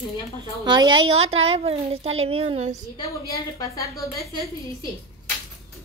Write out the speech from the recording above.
Me habían pasado. Ay, ay, otra vez por donde está Levionos. Y te volví a repasar dos veces y sí.